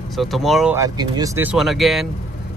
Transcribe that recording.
So tomorrow I can use this one again.